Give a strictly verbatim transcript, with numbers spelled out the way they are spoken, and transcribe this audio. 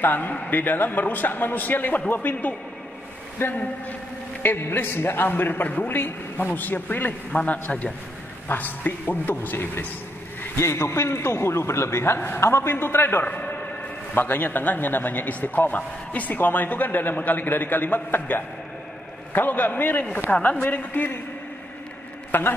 Di dalam merusak manusia lewat dua pintu. Dan iblis nggak ambil peduli, manusia pilih mana saja, pasti untung si iblis. Yaitu pintu hulu berlebihan sama pintu trader. Makanya tengahnya namanya istiqomah. Istiqomah itu kan dalam kali dari kalimat tegak. Kalau nggak miring ke kanan, miring ke kiri. Tengah.